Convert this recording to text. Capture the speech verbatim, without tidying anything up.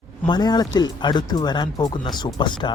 മലയാളത്തിൽ അടുത്തു വരാൻ പോകുന്ന സൂപ്പർ സ്റ്റാർ.